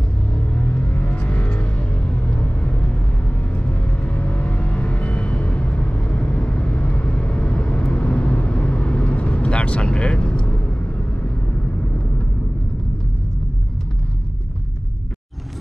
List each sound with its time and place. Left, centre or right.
0.3 s music: left